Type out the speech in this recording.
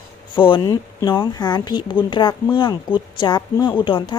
ฝน หนองหาน พิบูลรักษ์ เมืองกุดจับ เมืองอุดรธ